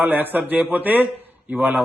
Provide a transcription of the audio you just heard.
Accept చేయకపోతే ఇవాళ.